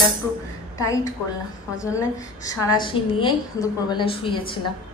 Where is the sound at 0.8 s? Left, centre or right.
Centre.